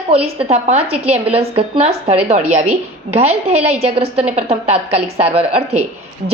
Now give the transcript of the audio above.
Police તથા પાંચ જેટલી એમ્બ્યુલન્સ ઘટના સ્થળે દોડી આવી. ઘાયલ થયેલા ઇજાગ્રસ્તોને પ્રથમ તાત્કાલિક સારવાર અર્થે.